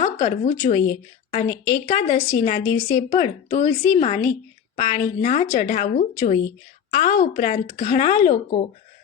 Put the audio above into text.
કરવું જોઈએ અને એકાદશીના દિવસે પણ તુલસી માને પાણી ના ચઢાવવું જોઈએ. આ ઉપરાંત ઘણા લોકો